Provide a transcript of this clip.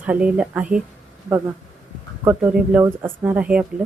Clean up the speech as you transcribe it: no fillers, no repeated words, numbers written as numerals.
झालेलं आहे. बघा, कटोरी ब्लाऊज असणार आहे आपलं.